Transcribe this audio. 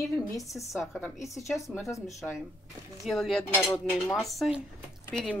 Вместе с сахаром. И сейчас мы размешаем. Сделали однородной массой.